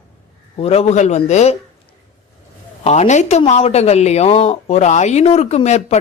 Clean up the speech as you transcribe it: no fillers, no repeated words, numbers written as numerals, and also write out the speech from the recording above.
உறவுகள் வந்து அனைத்து மாவட்டங்கள்லேயும் ஒரு 500க்கும் மேற்பட்ட.